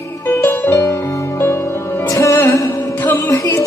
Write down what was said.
เธอทำให้